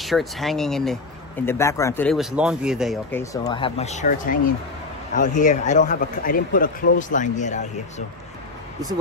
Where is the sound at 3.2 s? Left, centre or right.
Centre.